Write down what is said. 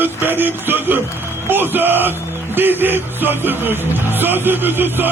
Benim sözüm. Bu söz bizim sözümüz. Sözümüzü.